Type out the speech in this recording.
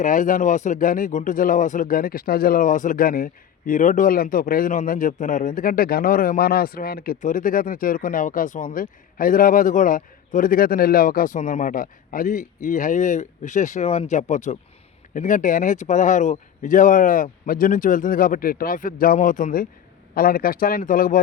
రాజధాని వాసులకు కానీ, గుంటూరు జిల్లా వాసులకు కానీ, కృష్ణా జిల్లా వాసులకు కానీ ఈ రోడ్డు వల్ల ఎంతో ప్రయోజనం ఉందని చెప్తున్నారు. ఎందుకంటే గన్నవరం విమానాశ్రయానికి త్వరితగతిన చేరుకునే అవకాశం ఉంది. హైదరాబాద్ కూడా త్వరితగతిన వెళ్ళే అవకాశం ఉందన్నమాట. అది ఈ హైవే విశేషం అని చెప్పొచ్చు. ఎందుకంటే NH 16 Vijayawada మధ్య నుంచి వెళ్తుంది కాబట్టి ట్రాఫిక్ జామ్ అవుతుంది. అలాంటి కష్టాలన్నీ తొలగిపోతాయి.